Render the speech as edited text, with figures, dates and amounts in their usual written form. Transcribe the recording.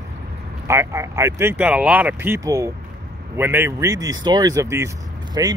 I think that a lot of people, when they read these stories of these famous